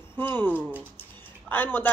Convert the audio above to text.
Ajmo.